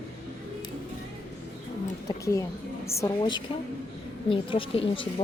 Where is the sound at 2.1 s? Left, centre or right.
Centre.